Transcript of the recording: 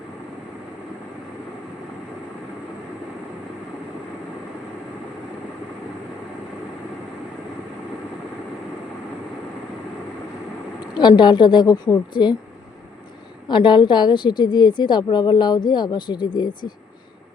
আর ডালটা দেখো ফুটছে। আর ডালটা আগে সিটি দিয়েছি, তারপর আবার লাউ দিয়ে আবার সিটি দিয়েছি।